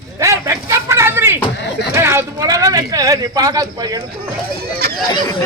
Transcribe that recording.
ஏய், வெட்கப்படாதீ. ஏய், அது போலலாம் வெக்க நீ பார்க்காத பையன்.